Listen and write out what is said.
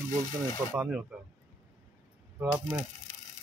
बोलते नहीं, पता नहीं होता है। रात में।